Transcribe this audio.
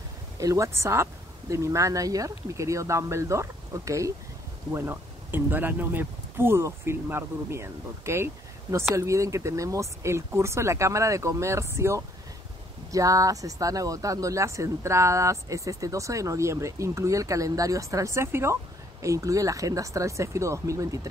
El WhatsApp de mi manager, mi querido Dumbledore, ¿ok? Bueno, Endora no me pudo filmar durmiendo, ¿ok? No se olviden que tenemos el curso de la Cámara de Comercio. Ya se están agotando las entradas. Es este 12 de noviembre. Incluye el calendario astral Céfiro e incluye la agenda astral Céfiro 2023.